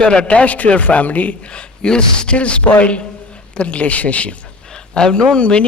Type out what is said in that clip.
You are attached to your family, you still spoil the relationship. I have known many.